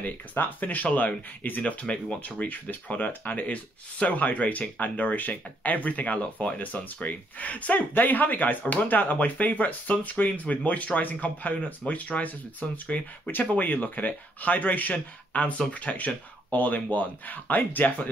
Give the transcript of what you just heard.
Because that finish alone is enough to make me want to reach for this product, and it is so hydrating and nourishing and everything I look for in a sunscreen. So there you have it, guys, a rundown of my favourite sunscreens with moisturising components, moisturisers with sunscreen, whichever way you look at it, hydration and sun protection all in one. I'm definitely